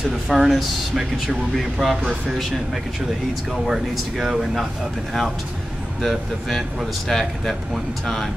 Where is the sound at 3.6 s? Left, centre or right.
Centre.